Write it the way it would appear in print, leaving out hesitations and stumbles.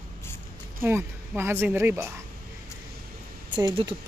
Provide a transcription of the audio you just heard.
Вон, магазин "Риба". Це я йду тут.